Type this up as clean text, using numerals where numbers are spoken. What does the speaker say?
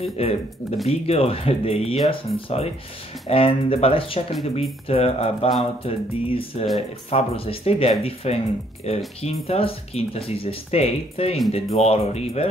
The big over the years, I'm sorry. But let's check a little bit about this fabulous estate. They have different quintas. Quintas is a estate in the Douro River.